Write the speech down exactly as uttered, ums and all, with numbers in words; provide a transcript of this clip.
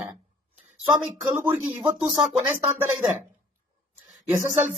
ಸ್ವಾಮಿ, ಕಲಬುರಗಿ ಇವತ್ತು ಸಹ ಕೊನೆ ಸ್ಥಾನದಲ್ಲೇ ಇದೆ. S S L.